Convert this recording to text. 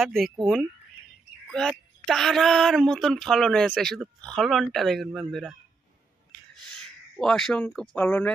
দেখুন তারার মতন ফলন হয়েছে, শুধু ফলনটা দেখুন বন্ধুরা, অসংখ্য ফলন।